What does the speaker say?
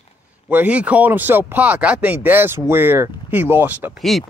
Where he called himself Pac, I think that's where he lost the people.